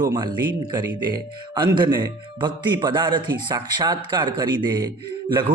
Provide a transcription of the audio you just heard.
લીન કરી દે, અંધને ભક્તિ પદાર્થી સાક્ષાત્કાર કરી દે, લઘુ.